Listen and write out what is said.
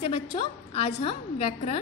बच्चों, आज हम व्याकरण।